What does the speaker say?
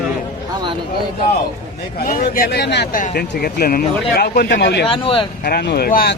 घेतलं ना आता. त्यांचं घेतलं ना मग. गाव कोणतं माऊली? रानवड. रानवड. वाघ.